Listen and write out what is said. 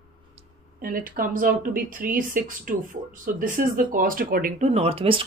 And it comes out to be 3624. So this is the cost according to Northwest.